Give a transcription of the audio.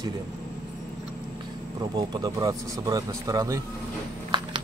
Пробовал подобраться с обратной стороны.